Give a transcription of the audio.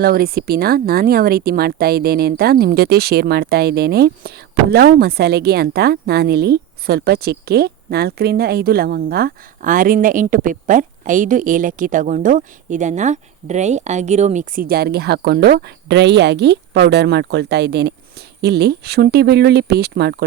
ಪುಲಾವ್ ರೆಸಿಪಿನ ನಾನು ಯಾವ ರೀತಿ ಮಾಡ್ತಾ ಇದ್ದೇನೆ ಅಂತ ನಿಮ್ಮ ಜೊತೆ ಶೇರ್ ಮಾಡ್ತಾ ಇದ್ದೇನೆ. ಪುಲಾವ್ ಮಸಾಲೆಗೆ ಅಂತ ನಾನಿಲ್ಲಿ ಸ್ವಲ್ಪ ಚಕ್ಕೆ, 4ರಿಂದ 5 ಲವಂಗ, 6ರಿಂದ 8 ಪೆಪ್ಪರ್, 5 ಏಲಕ್ಕಿ ತಗೊಂಡು ಇದನ್ನು ಡ್ರೈ ಆಗಿರೋ ಮಿಕ್ಸಿ ಜಾರ್ಗೆ ಹಾಕ್ಕೊಂಡು ಡ್ರೈ ಆಗಿ ಪೌಡರ್ ಮಾಡ್ಕೊಳ್ತಾ ಇದ್ದೇನೆ. ಇಲ್ಲಿ ಶುಂಠಿ ಬೆಳ್ಳುಳ್ಳಿ ಪೇಸ್ಟ್ ಮಾಡ್ಕೊಳ್ತಾ.